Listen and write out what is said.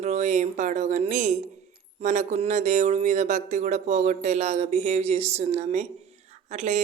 ఏం పాడో కానీ మనకున్న దేవుడి మీద భక్తి కూడా పోగొట్టేలాగా బిహేవ్ చేస్తుంది ఆమె. అట్లా.